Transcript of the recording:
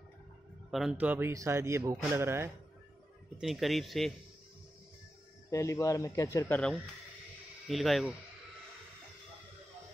परंतु अभी शायद ये भूखा लग रहा है। इतनी करीब से पहली बार मैं कैप्चर कर रहा हूँ नीलगाय को।